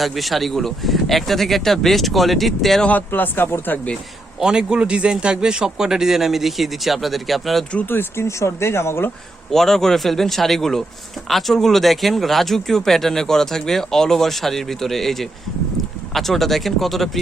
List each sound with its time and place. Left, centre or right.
0.0 s speech: centre
3.1 s speech: left
4.4 s a man's voice: centre
7.9 s speech: left
9.5 s speech: centre